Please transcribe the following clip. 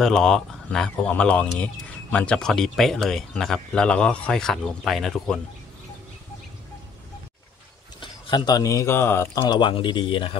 ล้อนะผมเอามาลองอย่างนี้มันจะพอดีเป๊ะเลยนะครับแล้วเราก็ค่อยขันลงไปนะทุกคน ขั้นตอนนี้ก็ต้องระวังดีๆนะครับ